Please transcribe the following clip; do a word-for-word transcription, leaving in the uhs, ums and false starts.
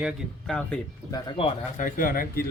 ก็กิน เก้าสิบ แต่แต่ก่อนนะใช้เครื่องนั้นกิน